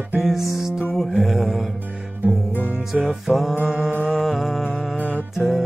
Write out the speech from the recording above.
Bist du Herr, unser Vater.